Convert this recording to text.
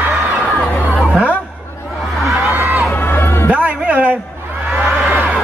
ฮะ ได้ไหมเอ่ย